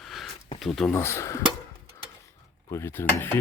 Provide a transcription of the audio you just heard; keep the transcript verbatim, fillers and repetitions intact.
Тут у нас повітряний фільтр.